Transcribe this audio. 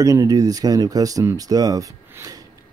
Going to do this kind of custom stuff,